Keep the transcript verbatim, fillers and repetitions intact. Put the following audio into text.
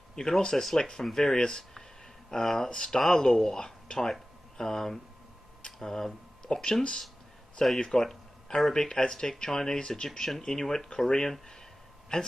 You can also select from various uh, Starlore type um, uh, options. So you've got Arabic, Aztec, Chinese, Egyptian, Inuit, Korean, and